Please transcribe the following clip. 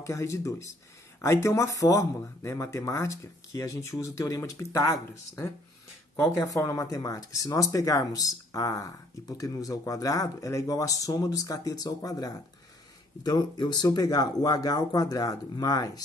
Que a raiz de 2. Aí tem uma fórmula, né, matemática que a gente usa o teorema de Pitágoras, né? Qual que é a fórmula matemática? Se nós pegarmos a hipotenusa ao quadrado, ela é igual à soma dos catetos ao quadrado. Então, se eu pegar o h ao quadrado mais